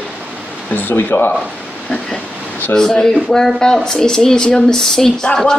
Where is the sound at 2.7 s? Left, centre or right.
Centre.